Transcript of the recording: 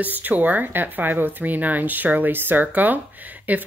This tour at 5039 Shirley Circle. If